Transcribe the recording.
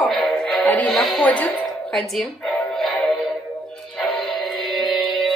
Арина ходит. Ходи.